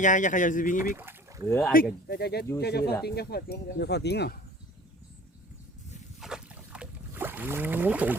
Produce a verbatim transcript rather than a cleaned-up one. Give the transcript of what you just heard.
อย่าอย่าขยับสวิงอีบิ๊ก เออไอ้ก็ เดี๋ยวเดี๋ยวเดี๋ยวเดี๋ยวทิ้งเดี๋ยวทิ้ง เดี๋ยวข้อทิ้งอ่ะ โอ้โหตัว